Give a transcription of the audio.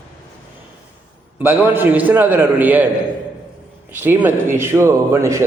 பகவான் ஸ்ரீ விஸ்வநாதர் அருளிய ஸ்ரீமத் விஸ்வ உபனிஷத்.